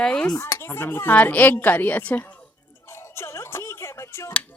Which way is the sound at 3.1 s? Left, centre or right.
Left.